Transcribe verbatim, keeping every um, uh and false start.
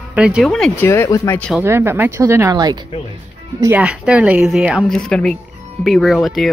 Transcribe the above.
But I do wanna do it with my children, but my children are like, They're lazy. Yeah, they're lazy. I'm just gonna be, be real with you.